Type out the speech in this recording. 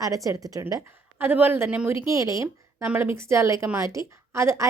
അരച്ചെടുത്തിട്ടുണ്ട്. അതുപോലെ തന്നെ മുരിങ്ങയിലയും നമ്മൾ മിക്സി ജാറിലേക്ക് മാറ്റി അത്.